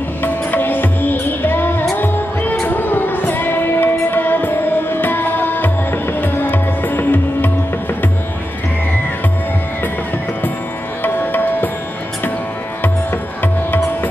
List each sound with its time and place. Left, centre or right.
0.2 s music: left
11.0 s music: left
12.8 s music: left